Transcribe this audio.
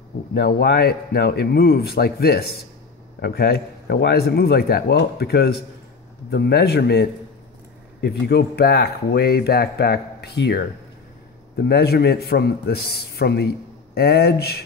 Now it moves like this, okay? Now why does it move like that? Well, because the measurement, if you go back, way back, back here, the measurement from the edge.